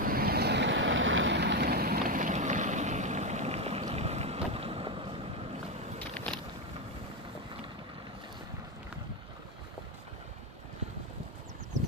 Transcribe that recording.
(no speech)